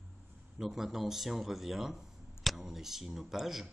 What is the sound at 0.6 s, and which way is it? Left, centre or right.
A man's voice, centre.